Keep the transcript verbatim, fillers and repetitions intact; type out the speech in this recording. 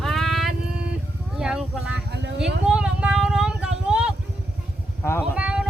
อันยังก็ละยิงมัวมังเมานมกับลูก ครับ เมา